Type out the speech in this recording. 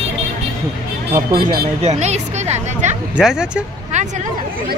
आपको भी जाना है क्या? नहीं, इसको जाना है, जा। जा जा, चल। हाँ, चलो जा।